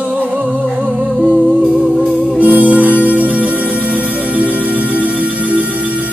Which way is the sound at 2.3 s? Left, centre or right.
Right.